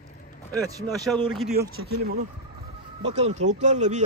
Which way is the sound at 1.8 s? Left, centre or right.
Right.